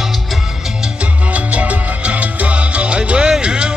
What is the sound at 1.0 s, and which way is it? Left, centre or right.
Salsa music, right.